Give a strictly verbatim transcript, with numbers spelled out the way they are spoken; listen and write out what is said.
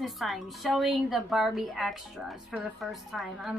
This time, showing the Barbie extras for the first time. I'm